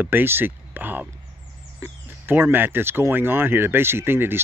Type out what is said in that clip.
The basic format that's going on here, the basic thing that he's